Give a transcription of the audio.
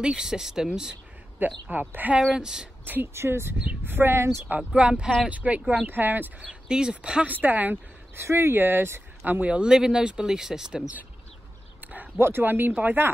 Belief systems that our parents, teachers, friends, our grandparents, great-grandparents, these have passed down through years, and we are living those belief systems. What do I mean by that?